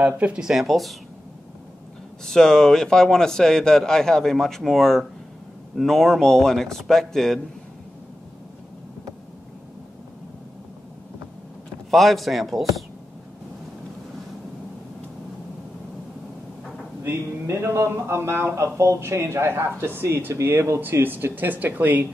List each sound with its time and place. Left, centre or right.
0.2 s speech: centre
2.2 s a man's voice: centre
11.9 s speech: centre
17.0 s speech: right
20.8 s speech: right